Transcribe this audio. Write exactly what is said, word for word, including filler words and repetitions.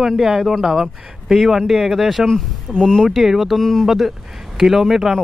വണ്ടി ആയതുകൊണ്ടാവാം ഇപ്പോൾ ഈ വണ്ടി ഏകദേശം മുന്നൂറ്റി എഴുപത്തൊൻപത് കിലോമീറ്ററാണ്.